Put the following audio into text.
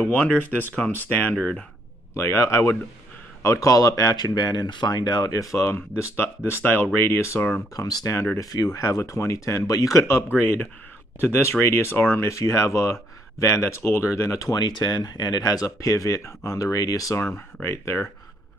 Wonder if this comes standard. Like I would call up Action Van and find out if this style radius arm comes standard if you have a 2010. But you could upgrade to this radius arm if you have a van that's older than a 2010 and it has a pivot on the radius arm right there.